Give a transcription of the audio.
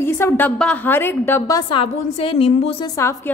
ये सब डब्बा, हर एक डब्बा साबुन से नींबू से साफ किया।